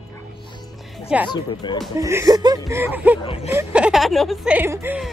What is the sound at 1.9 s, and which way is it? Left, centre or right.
Speech, centre.